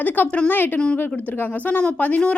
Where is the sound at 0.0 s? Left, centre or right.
Left.